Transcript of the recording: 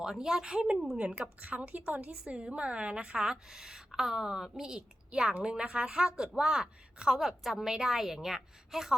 อนุญาตให้มันเหมือนกับครั้งที่ตอนที่ซื้อมานะคะ มีอีกอย่างหนึ่งนะคะ ถ้าเกิดว่าเขาแบบจำไม่ได้อย่างเงี้ยให้เขา